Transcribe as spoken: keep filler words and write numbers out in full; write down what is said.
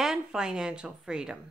And financial freedom.